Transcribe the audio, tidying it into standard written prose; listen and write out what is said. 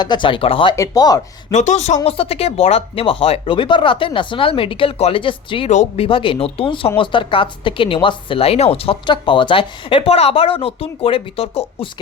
জারি করা হয়। এরপর নতুন সংস্থা থেকে বরাত নেওয়া হয়। রবিবার রাতে ন্যাশনাল মেডিকেল কলেজের স্ত্রী রোগ বিভাগে নতুন সংস্থার কাছ থেকে নেওয়া স্যালাইনেও ছত্রাক পাওয়া যায়। এরপর আবারও নতুন করে বিতর্ক উস্কে।